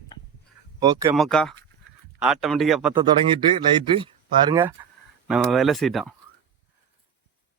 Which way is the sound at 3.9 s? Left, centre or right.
Centre.